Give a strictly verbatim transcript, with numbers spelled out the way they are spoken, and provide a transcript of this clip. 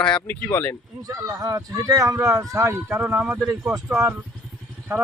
হয়, আপনি কি বলেন? ইনশাআল্লাহ, হ্যাঁ, সেটাই আমরা চাই, কারণ আমাদের এই কষ্ট আর সারা।